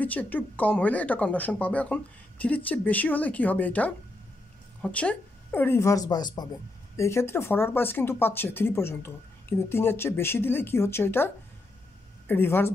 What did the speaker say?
চেয়ে একটু কম হলে এটা কন্ডাকশন পাবে। এখন 3-র চেয়ে বেশি হলে কি হবে? এটা হচ্ছে রিভার্স বায়াস পাবে। এই ক্ষেত্রে ফরওয়ার্ড বায়াস কিন্তু পাচ্ছে 3 পর্যন্ত, কিন্তু 3-এর চেয়ে বেশি দিলে কি হচ্ছে? এটা রিভার্স।